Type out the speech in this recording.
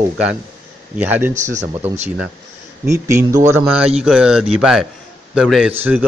干，你还能吃什么东西呢？你顶多他妈一个礼拜，对不对？吃个。